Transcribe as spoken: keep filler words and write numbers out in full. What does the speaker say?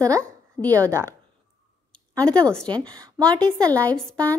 Deodar. അടുത്ത question, what is the life span?